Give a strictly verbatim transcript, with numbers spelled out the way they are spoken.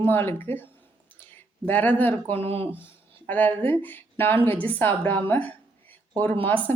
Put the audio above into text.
பெருமாளுக்கு விரதம் இருக்கணும். அதாவது நான்வெஜ்ஜு சாப்பிடாம ஒரு மாதம்.